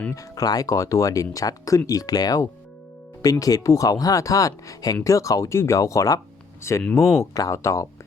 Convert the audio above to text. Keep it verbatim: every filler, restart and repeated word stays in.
คล้ายก่อตัวเด่นชัดขึ้นอีกแล้ว เป็นเขตภูเขาห้าธาตุแห่งเทือกเขาจิ้วเหยาขอรับ เฉินโม่กล่าวตอบ